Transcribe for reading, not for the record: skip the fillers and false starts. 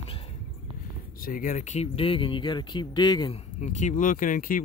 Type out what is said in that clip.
So you gotta keep digging, you gotta keep digging and keep looking and keep